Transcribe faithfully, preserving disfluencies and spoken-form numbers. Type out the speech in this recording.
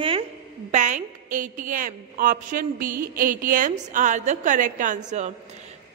Bank A T M. Option B, A T Ms are the correct answer.